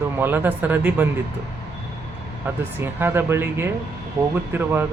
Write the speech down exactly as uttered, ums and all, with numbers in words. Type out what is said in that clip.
ಮೊಲದ ಸರದಿ ಬಂದಿತು. ಅದು ಸಿಂಹದ ಬಳಿಗೆ ಹೋಗುತ್ತಿರುವಾಗ.